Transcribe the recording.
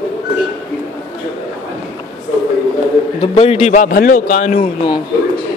دبئی ٹی بھلو قانون ءُ۔